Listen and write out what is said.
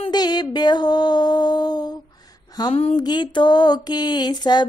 दिव्य हो। हम गीतों की सब।